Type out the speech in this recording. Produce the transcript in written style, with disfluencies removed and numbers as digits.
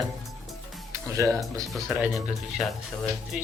Вже безпосередньо підключатися електрична.